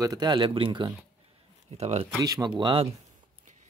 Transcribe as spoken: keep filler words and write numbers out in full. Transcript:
Agora tá até alegre brincando. Ele tava triste, magoado.